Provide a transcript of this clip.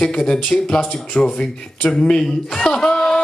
Ticket and cheap plastic trophy to me.